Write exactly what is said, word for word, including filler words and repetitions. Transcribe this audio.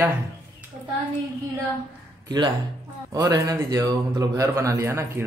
क्या है? पता नहीं, कीड़ा। कीड़ा है और रहने दीजिए, वो मतलब घर बना लिया ना कीड़ा।